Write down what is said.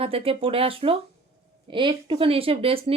থেকে পড়ে আসলো, একটুখানি এসে রেস্ট নিয়ে।